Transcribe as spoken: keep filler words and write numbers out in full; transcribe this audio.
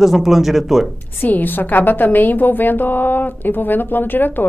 No plano diretor? Sim, isso acaba também envolvendo, envolvendo o plano diretor.